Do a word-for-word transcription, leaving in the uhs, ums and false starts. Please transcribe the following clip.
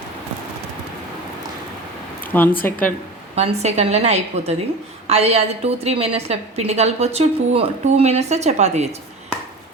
One second. One సెకండ్లోనే అయిపోతుంది అది. అది టూ త్రీ మినిట్స్లో పిండి కలపచ్చు, టూ టూ మినిట్స్లో చపాతీ చేయొచ్చు.